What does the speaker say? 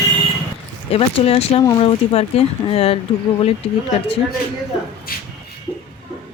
এবার চলে আসলাম অমরাবতী পার্কে, ঢুকবো বলে টিকিট কাটছি।